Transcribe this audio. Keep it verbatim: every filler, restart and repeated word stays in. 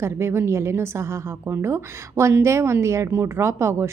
ಕರಿಬೇವಿನ ಎಲೆನೂ ಸಹ ಹಾಕ್ಕೊಂಡು ಒಂದೇ ಒಂದು ಎರಡು ಮೂರು ಡ್ರಾಪ್ ಆಗೋಷ್ಟು.